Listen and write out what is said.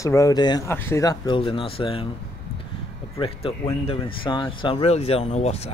The road here, actually that building has a bricked up window inside, so I really don't know what's